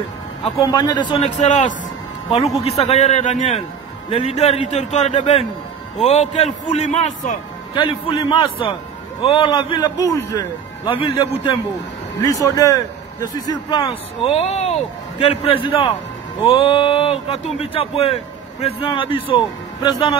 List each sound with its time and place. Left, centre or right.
0.4 s a man's voice: centre
1.2 s a man's voice: left
12.4 s a man's voice: centre